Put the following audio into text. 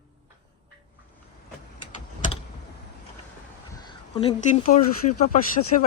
অনেকদিন পর রুফির পাপার সাথে।